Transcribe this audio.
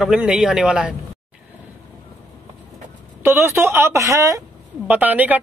Problem नहीं आने वाला है। तो दोस्तों अब है बताने का।